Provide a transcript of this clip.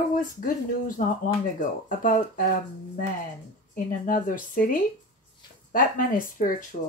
Was good news not long ago about a man in another city. That man is spiritual.